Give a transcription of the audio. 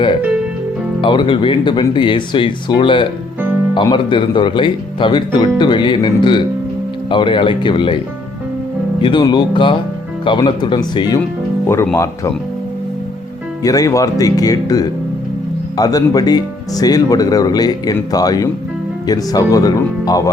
அவர்கள் வேண்டுமென்று இயேசுவை சூழ அமர்ந்திருந்தவர்களை தவிர்த்துவிட்டு வெளியே நின்று அவரை அழைக்கவில்லை. இதுவும் லூக்கா கவனத்துடன் செய்யும் ஒரு மாற்றம். இறை வார்த்தை கேட்டு அதன்படி செயல்படுகிறவர்களே என் தாயும் என் சகோதரர்களும் ஆவார்.